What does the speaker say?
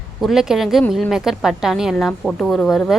உருளைக்கிழங்கு, meal maker, பட்டாணி எல்லாம் போட்டு ஒரு வறுவல்.